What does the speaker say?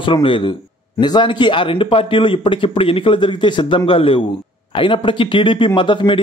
అవసరం లేదు. నిజానికి ఆ రెండు పార్టీలు ఇప్పటికిప్పుడు ఎన్నికలు జరిగితే సిద్ధంగా లేవు. అయినప్పటికీ టీడీపీ మద్దతు.